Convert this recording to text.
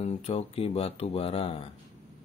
Coki Batubara.